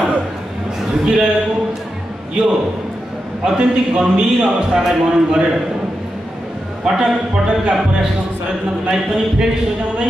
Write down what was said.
झुकिरहेको यो अत्यन्तै गम्भीर अवस्थालाई मनन गरेर पटक पटकका प्रयत्नलाई पनि फेरि सोझ्याउँदै।